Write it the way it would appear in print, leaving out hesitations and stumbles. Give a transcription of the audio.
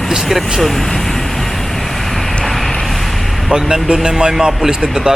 Description. Pag nandun na may mga pulis nagtatago.